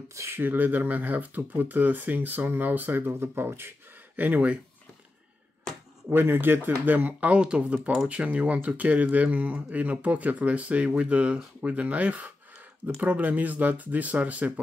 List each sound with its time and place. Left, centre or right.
0.3 s speech: right
4.2 s speech: right
6.0 s speech: right